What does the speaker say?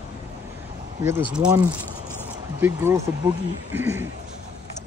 We got this one big growth of boogie.